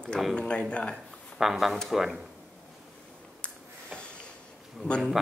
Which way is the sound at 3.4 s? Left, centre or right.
Centre.